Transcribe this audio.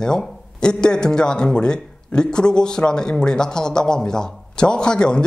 이때 등장한 인물이 리쿠르고스라는 인물이 나타났다고 합니다. 정확하게 언제